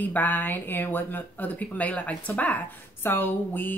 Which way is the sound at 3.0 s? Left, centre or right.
Left.